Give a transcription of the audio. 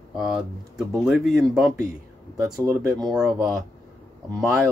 The Bolivian Bumpy. That's a little bit more of a my